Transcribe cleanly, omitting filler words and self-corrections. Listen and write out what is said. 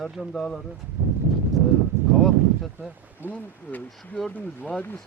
Mercan Dağları, Kavaklı Tepe. Bunun şu gördüğümüz vadi ise